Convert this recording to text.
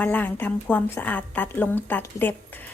ล้างทำความสะอาดตัดลงตัดเล็บ